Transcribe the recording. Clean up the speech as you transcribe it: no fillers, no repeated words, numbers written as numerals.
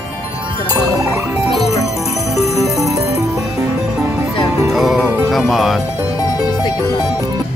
It's gonna fall over. It's fall over. Oh, come on. Just thinking about it.